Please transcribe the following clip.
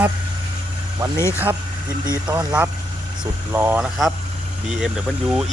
วันนี้ครับยินดีต้อนรับสุดหล่อนะครับ BMW.